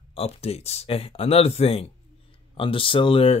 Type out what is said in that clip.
updates. Another thing, under cellular